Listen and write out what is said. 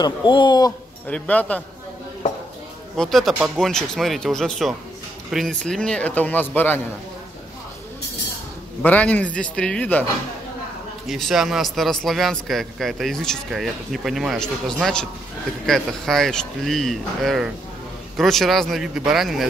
О, ребята, вот это подгончик, смотрите, уже все. Принесли мне, это у нас баранина. Баранины здесь три вида. И вся она старославянская какая-то, языческая. Я тут не понимаю, что это значит. Это какая-то хай, штли, эр. Короче, разные виды баранины.